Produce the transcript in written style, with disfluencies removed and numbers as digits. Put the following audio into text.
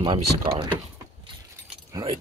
Mommy's car. Alright.